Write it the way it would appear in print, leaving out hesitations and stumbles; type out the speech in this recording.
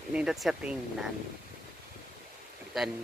Nindot siya tingnan. Ganyan.